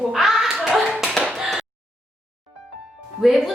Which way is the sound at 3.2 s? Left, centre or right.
Centre.